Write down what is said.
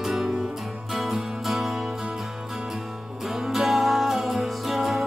When I was young.